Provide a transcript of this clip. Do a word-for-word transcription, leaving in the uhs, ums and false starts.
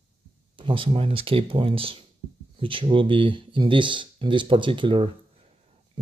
Plus or minus k points, which will be in this in this particular.